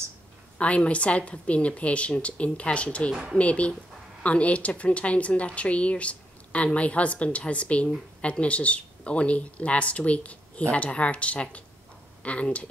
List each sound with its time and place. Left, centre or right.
0.6 s a woman's voice: left